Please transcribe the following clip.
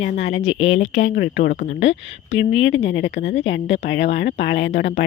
ഞാൻ 4-5 ഏലക്കായും കൂടി ഇട്ട് കൊടുക്കുന്നുണ്ട്. പിന്നീട് ഞാൻ എടുക്കുന്നത് 2 പഴമാണ്, പാളയംതോടൻ പഴം.